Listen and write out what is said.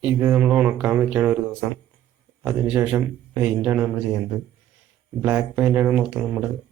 ഇത് നമ്മൾ ഉണക്കാൻ വെക്കുകയാണ് ഒരു ദിവസം. അതിനുശേഷം പെയിൻറ്റാണ് നമ്മൾ ചെയ്യുന്നത്. ബ്ലാക്ക് പെയിൻറ്റാണ് മൊത്തം നമ്മൾ.